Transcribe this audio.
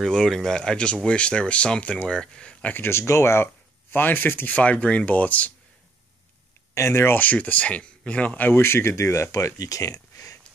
Reloading that I just wish there was something where I could just go out, find 55 grain bullets, and they all shoot the same. You know, I wish you could do that, but you can't.